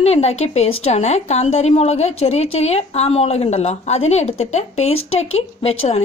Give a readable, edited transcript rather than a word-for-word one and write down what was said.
ഉണ്ടാക്കിയ പേസ്റ്റാണ്. കാന്താരി മുളക് ചെറിയ ചെറിയ ആ മുളകുണ്ടല്ലോ, അതിനെ എടുത്തിട്ട് പേസ്റ്റാക്കി വെച്ചതാണ്.